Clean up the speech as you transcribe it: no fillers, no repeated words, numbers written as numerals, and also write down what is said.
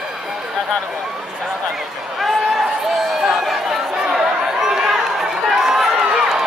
那他如果身上多久？